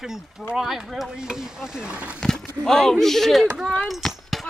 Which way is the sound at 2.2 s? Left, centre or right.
Centre.